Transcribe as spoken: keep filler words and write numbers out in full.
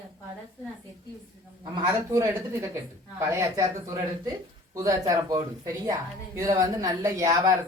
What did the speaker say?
பழசு நான் கெட்டி வச்சிருக்கேன். ஆமா, அதை தூரம் எடுத்துட்டு இதை கட்டு. பழைய அச்சாரத்தை தூரம் எடுத்து புது அச்சாரம் போடு, சரியா? இதுல வந்து நல்ல வியாபாரம்.